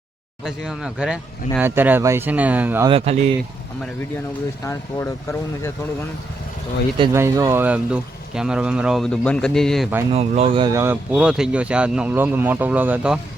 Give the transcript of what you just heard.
પછી અમે ઘરે અને અત્યારે ભાઈ છે ને હવે ખાલી અમારે વિડીયોનું બધું ટ્રાન્સપોર્ટ કરવાનું છે થોડું ઘણું. તો હિતેશભાઈ જો હવે બધું કેમેરો વેમેરો બધું બંધ કરી દીધું છે. ભાઈનો વ્લોગ હવે પૂરો થઈ ગયો છે. આજનો વ્લોગ મોટો વ્લોગ હતો.